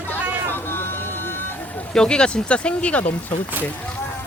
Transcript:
여기가 진짜 생기가 넘쳐, 그치?